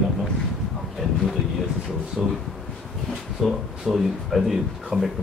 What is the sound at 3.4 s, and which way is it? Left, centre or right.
Speech, centre.